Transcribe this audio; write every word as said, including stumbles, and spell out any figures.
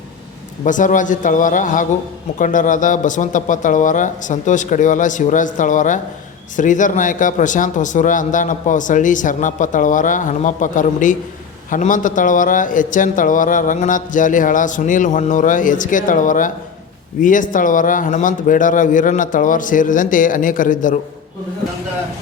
ಬಸವರಾಜ ತಳವಾರ ಹಾಗೂ ಮುಖಂಡರಾದ ಬಸವಂತಪ್ಪ ತಳವಾರ, ಸಂತೋಷ್ ಕಡಿವಾಲ, ಶಿವರಾಜ್ ತಳವಾರ, ಶ್ರೀಧರ್ ನಾಯಕ, ಪ್ರಶಾಂತ್ ಹೊಸೂರ, ಅಂದಾನಪ್ಪ ಹೊಸಳ್ಳಿ, ಶರಣಪ್ಪ ತಳವಾರ, ಹನುಮಪ್ಪ ಕರುಮಡಿ, ಹನುಮಂತ ತಳವಾರ, H N Talawar, Ranganath Jalihal, Sunil Honnur, H K Talawar, V S Talawar, Hanumanth Bedara, Veeranna Talawar ಸೇರಿದಂತೆ ಅನೇಕರಿದ್ದರು.